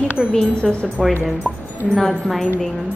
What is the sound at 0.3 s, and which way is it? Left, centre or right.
Speech, left.